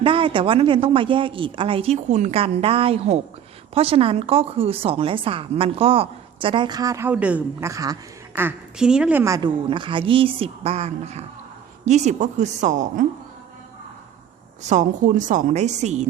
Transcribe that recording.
ได้แต่ว่านักเรียนต้องมาแยกอีกอะไรที่คูณกันได้ 6 เพราะฉะนั้นก็คือ 2 และ 3 มันก็จะได้ค่าเท่าเดิมนะคะอ่ะทีนี้นักเรียนมาดูนะคะ 20 บ้างนะคะ 20 ก็คือ 2 2คูณ2ได้4